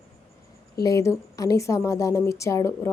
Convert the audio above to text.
లేదు అని సమాధానమిచ్చాడు.